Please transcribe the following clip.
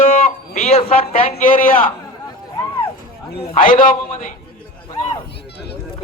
BSR tank area ఐదవ బహుమతి.